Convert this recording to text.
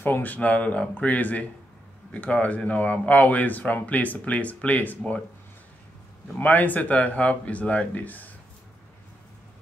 Functional, I'm crazy because, you know, I'm always from place to place to place. But the mindset I have is like this.